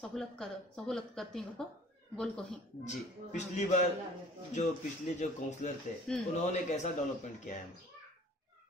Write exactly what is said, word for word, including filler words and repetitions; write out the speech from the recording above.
सहूलत कर सहूलत करती को बोल को ही। जी, पिछली बार जो पिछले जो काउंसलर थे उन्होंने कैसा डेवलपमेंट किया है?